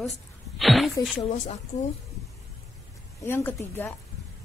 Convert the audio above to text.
Terus ini facial wash aku yang ketiga.